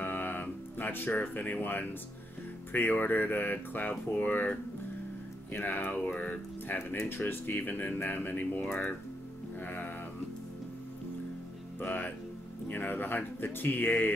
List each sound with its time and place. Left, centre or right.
0.0 s music: left
2.7 s speech: left
3.9 s speech: left
7.1 s speech: left
8.6 s speech: left
9.7 s music: left
11.8 s speech: left